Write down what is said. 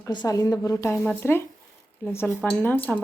ಮಕ್ಕಳು ಸಾಲಿಂದ ಬರೋ ಟೈಮ್ ಆತ್ರಿ. ಇಲ್ಲೊಂದು ಸ್ವಲ್ಪ ಅನ್ನ ಸಾಂಬಾರು.